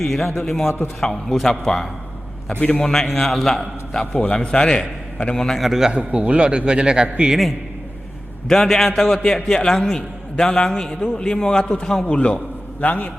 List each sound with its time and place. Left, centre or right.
0.0 s a man's voice: centre
2.5 s a man's voice: left
2.8 s a man's voice: centre
4.1 s a man's voice: left
5.6 s a man's voice: centre
6.0 s a man's voice: right
8.4 s a man's voice: centre
12.8 s a man's voice: left